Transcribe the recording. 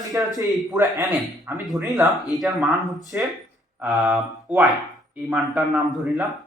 Metre হচ্ছে এই পুরো এমএন। আমি ধরে নিলাম এইটার মান হচ্ছে ওয়াই, এই মানটার নাম ধরে নিলাম।